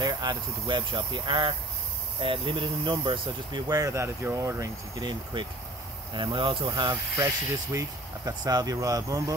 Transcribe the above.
They're added to the web shop. They are limited in number, so just be aware of that if you're ordering to get in quick. I also have fresh this week. I've got Salvia Royal Bumble.